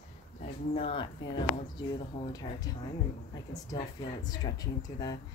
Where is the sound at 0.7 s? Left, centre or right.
Left.